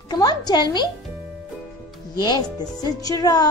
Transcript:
Come on, tell me. Yes, this is giraffe.